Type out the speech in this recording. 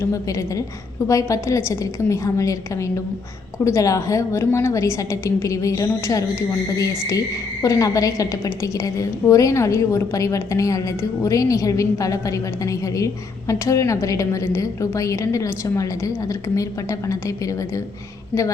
திரும்பப் பெறுதல் ரூபாய் 10 லட்சத்திற்கு மிகாமல் இருக்க வேண்டும். கூடுதலாக, வருமான வரி சட்டத்தின் பிரிவு 269 ST ஒரு நபரை கட்டுப்படுத்துகிறது. ஒரே நாளில் ஒரு பரிவர்த்தனை அல்லது ஒரே நிகழ்வின் பல பரிவர்த்தனைகளில் மற்றொரு நபரிடமிருந்து ரூபாய் 2 லட்சம் அல்லது அதற்கு மேற்பட்ட பணத்தை பெறுவது. இந்த.